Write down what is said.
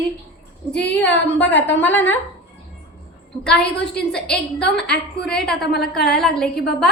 जी बघा, आता मला ना काही गोष्टींचं एकदम ॲक्युरेट आता मला कळायला लागले की बाबा.